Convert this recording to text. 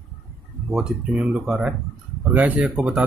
बहुत ही premium look आ रहा है। और गाइस ये आपको बता